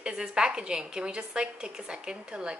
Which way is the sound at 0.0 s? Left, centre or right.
Centre.